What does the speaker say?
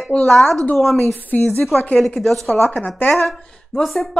O lado do homem físico, aquele que Deus coloca na terra, você